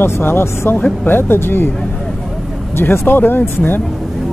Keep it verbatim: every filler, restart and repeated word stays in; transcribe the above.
Olha só, elas são repletas de, de restaurantes, né?